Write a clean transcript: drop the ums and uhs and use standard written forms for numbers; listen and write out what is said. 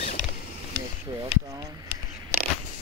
Little trail crawling.